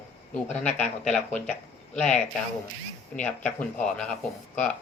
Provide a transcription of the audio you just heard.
ดูพัฒนาการของแต่ละคนจากแรกนะครับผมนี่ครับจากหุ่นผอมนะครับผมก็